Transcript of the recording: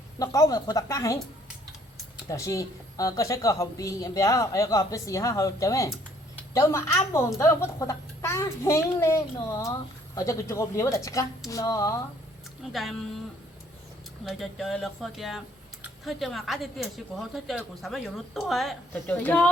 Noj qaub mas qhuas tas qab heev. Tab sis koj saib koj haus npias, koj haus Pepsi hab haus cawv me, cawv mas ab npaum ntawd puab qhuas tas qab heev li no. Cov kws tsis quas pliag puab tas tsis qab no. Lawv cov cawv lawv qhuas tias thawj cawv mas qab tiag tiag, tab sis kuv haus thawj cawv kuv xav mas yuav luag tuag.